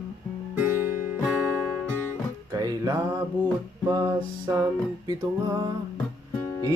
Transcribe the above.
Kay labot pa san pito nga.